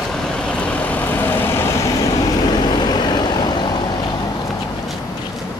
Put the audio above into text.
(no speech)